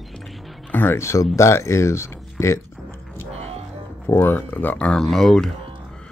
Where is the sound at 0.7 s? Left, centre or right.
Left.